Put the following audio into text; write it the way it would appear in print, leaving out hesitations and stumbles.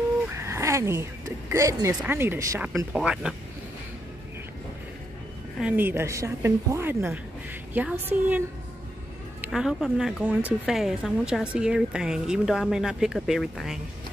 Honey, the goodness, I need a shopping partner. I need a shopping partner. Y'all seeing? I hope I'm not going too fast. I want y'all to see everything, even though I may not pick up everything.